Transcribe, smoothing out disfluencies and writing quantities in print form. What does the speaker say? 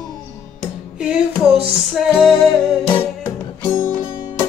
E você?